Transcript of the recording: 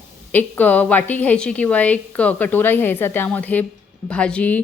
एक वाटी घ्यायची किंवा एक कटोरा घ्यायचा, त्यामध्ये भाजी.